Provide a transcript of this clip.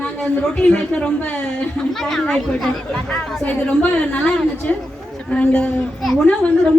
நாங்கள் இந்த ரொட்டீன் லைஃப்பில் ரொம்ப டயர்ட் ஆகி போயிட்டோம். ஸோ இது ரொம்ப நல்லா இருந்துச்சு. அண்ட் உணவு வந்து ரொம்ப.